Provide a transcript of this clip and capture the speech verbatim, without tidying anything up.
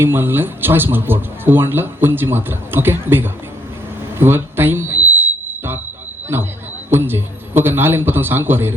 ಅನಿಮಲ್ನ choice ಮಲ್ಪೋಡು. ಹೂವಂಡ್ಲ ಒಂಜಿ ಮಾತ್ರ. Okay, ಬೇಗ. Your time start now. ಒಂಜಿ ಬೊಕ ನಾಲೆನ್ ಪತ್ತೊಂದು ಸಾಂಕ್ವಾರ.